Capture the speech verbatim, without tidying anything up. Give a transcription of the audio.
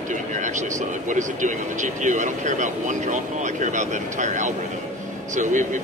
Doing here actually slow? Like, what is it doing on the G P U? I don't care about one draw call. I care about that entire algorithm. So we've, we've